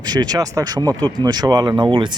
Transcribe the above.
Ще час, так що ми тут ночували на вулиці.